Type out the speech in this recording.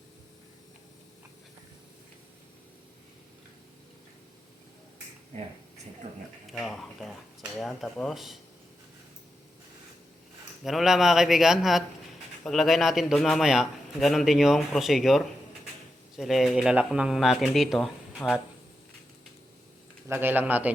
Ayan, sentro nga. Oh, okay. So, ayan, tapos ganun lang mga kaibigan, at paglagay natin doon mamaya, ganun din yung procedure. So, ilalak nang natin dito at lagay lang natin.